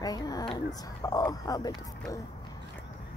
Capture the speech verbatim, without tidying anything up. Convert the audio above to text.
Ayan. Oh, how beautiful.